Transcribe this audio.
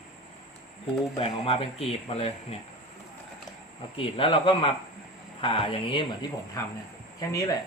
ครูแบ่งออกมาเป็นกลีบมาเลยเนี่ย เอากลีบแล้วเราก็มา ผ่าอย่างนี้เหมือนที่ผมทำเนี่ย แค่นี้แหละ